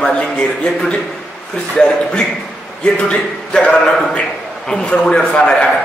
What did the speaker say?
Linguère, yettude président République, yettude jagaranna ɗum ɓe. Ɗum tan woni hen fandare amen.